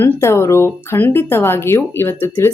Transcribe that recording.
ಅಂಥವರು ಖಂಡಿತವಾಗಿಯೂ ಇವತ್ತು.